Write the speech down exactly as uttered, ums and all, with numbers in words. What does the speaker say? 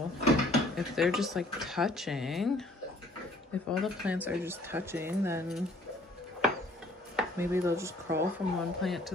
If they're just like touching, if all the plants are just touching, then maybe they'll just crawl from one plant to